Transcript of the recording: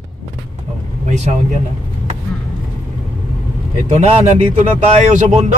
Oh, may sound yan ah. Ito na, nandito na tayo sa bundok.